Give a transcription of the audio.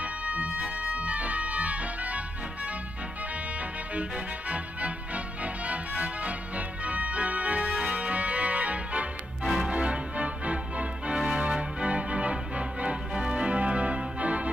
(no speech)